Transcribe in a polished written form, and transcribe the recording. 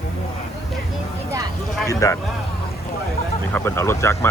กินดัด นี่ครับ เพิ่นเอารถจักรมา